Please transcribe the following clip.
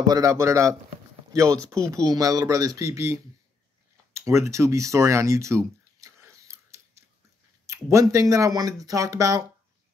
What it up, what it up? Yo, it's Poo Poo, my little brother's PP. We're the 2B Story on YouTube. One thing that I wanted to talk about.